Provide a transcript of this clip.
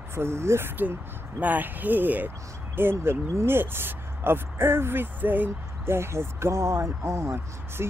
For lifting my head in the midst of everything that has gone on. See,